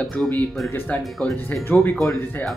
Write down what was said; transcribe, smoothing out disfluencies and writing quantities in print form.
जो भी बलूचिस्तान के कॉलेजेस है, जो भी कॉलेजेस है, आप।